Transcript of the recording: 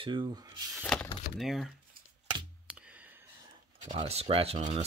Two, nothing there. A lot of scratching on this.